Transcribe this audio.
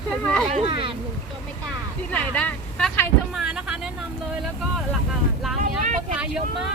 ใช่ไหม หนูก็ไม่กล้า ที่ไหนได้ ถ้าใครจะมานะคะ แนะนำเลยแล้วก็ร้านเนี้ยต้นไม้เยอะมาก